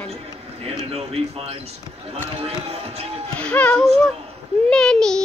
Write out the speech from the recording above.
Anunoby finds Lowry launching a three. How many?